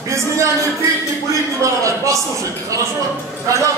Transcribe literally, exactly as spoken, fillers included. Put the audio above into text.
Без меня ни пить, ни курить, ни воровать. Послушайте, хорошо? Когда